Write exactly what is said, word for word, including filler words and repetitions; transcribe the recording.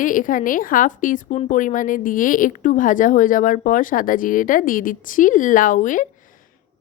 এখানে half teaspoon পরিমাণে দিয়ে একটু ভাজা হয়ে যাওয়ার পর সাদা জিরেটা দিয়ে দিচ্ছি লাউয়ের।